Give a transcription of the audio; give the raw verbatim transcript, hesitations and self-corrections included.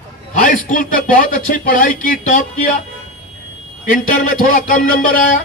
High school तक बहुत अच्छी पढ़ाई की, टॉप किया, इंटर में थोड़ा कम नंबर आया।